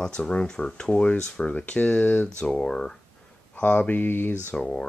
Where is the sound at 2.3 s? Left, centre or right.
Centre.